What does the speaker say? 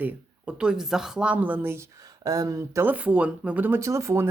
Отой захламлений телефон. Ми будемо телефони.